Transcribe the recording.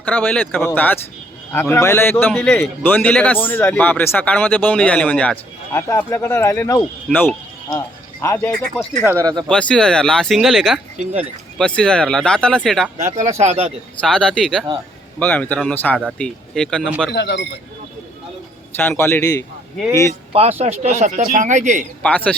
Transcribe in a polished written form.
11 बैल आहेत का फक्त आज? बैल 11 मधून दोन एकदम दिले. दोन दिले का? बोवणी झाली. बापरे, सकाळमध्ये बवणी झाली म्हणजे आज. आता आपल्याकडे राहिले 9. 9. हा, हा द्यायचा 35,000चा. 35,000ला. हा सिंगल आहे का? सिंगल आहे. 35,000ला. दाताला सेटा? दाताला सहा दात आहे. सहा दाती आहे का? हा. बघा मित्रांनो, सहा दाती, एक नंबर. 35,000 रुपये. छान क्वालिटी. हे 65-70 सांगायचे. 65.